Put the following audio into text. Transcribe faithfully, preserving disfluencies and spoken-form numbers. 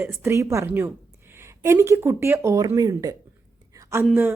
സ്ത്രീ പറഞ്ഞു, എനിക്ക് കുട്ടിയെ ഓർമ്മയുണ്ട്. അന്ന്.